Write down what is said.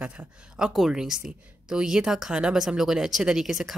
था और cold drinks थी। तो ये था खाना, बस हम लोगों ने अच्छे तरीके से।